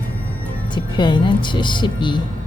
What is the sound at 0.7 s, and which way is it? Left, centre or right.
A woman's voice, centre.